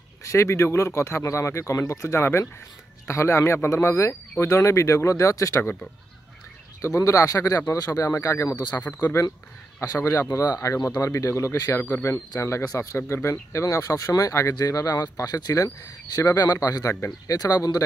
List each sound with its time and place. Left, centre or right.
0.2 s speech: left
6.8 s speech: left
8.7 s speech: left
9.8 s a man's voice: left
11.0 s speech: left
11.5 s a man's voice: left
11.8 s speech: left
12.4 s a man's voice: left